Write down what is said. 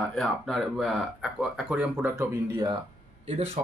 আপনার aquarium product of India, এদের সব।